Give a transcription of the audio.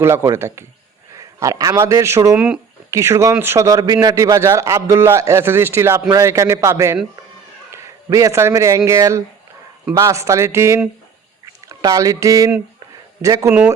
করে থাকি। আর আমাদের শোরুম কিশোরগঞ্জ সদর বিন্নাটি বাজার আবদুল্লাহ SS still. আপনারা এখানে পাবেন বিএসআরএমের অ্যাঙ্গেল, বাস টালিটিন, যে কোনো।